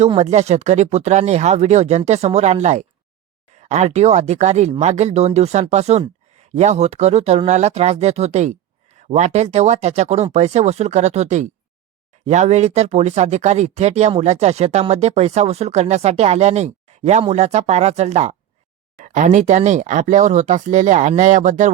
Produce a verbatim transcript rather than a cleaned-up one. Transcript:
मधल्या शेतकरी पुत्राने हा व्हिडिओ जनतेसमोर आणलाय. R T O अधिकारी मागील दोन दिवसांपासून या होतकरू तरुणाला त्रास देत होते. वाटेल तेव्हा त्याच्याकडून पैसे वसूल करत होते. यावेळी तर पोलीस अधिकारी थेट या मुलाच्या शेतामध्ये पैसा वसूल करण्यासाठी आल्याने या मुलाचा पारा चढला आणि त्याने आपल्यावर होत असलेल्या अन्यायाबद्दल.